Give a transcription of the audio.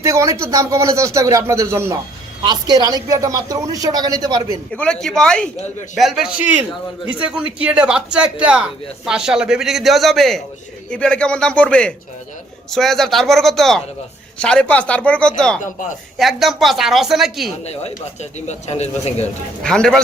থেকে অনেকটা দাম কমানোর চেষ্টা করি আপনাদের জন্য। আজকে রানিক বিয়াটা মাত্র 1900 টাকা নিতে পারবেন। এগুলো কি ভাই? ভেলভেট শিল। নিচে কোন কি এটা বাচ্চা একটা? মাশাআল্লাহ, বেবিটাকে দেওয়া যাবে? এই বিয়াটা কেমন দাম পড়বে? 6000। তারপরে কত? 5.5। তারপরে কত? একদম 5। আর আছে নাকি? ভাই, বাচ্চা ডিম বাচ্চা 100% গ্যারান্টি। 100।